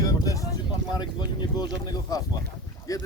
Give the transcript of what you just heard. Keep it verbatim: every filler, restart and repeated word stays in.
Też, czy pan Marek dzwonił, nie było żadnego hasła. Jeden